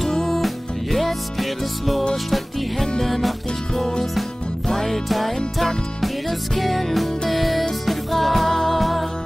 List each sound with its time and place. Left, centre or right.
0.0 s music: centre
4.6 s music: centre
6.5 s music: centre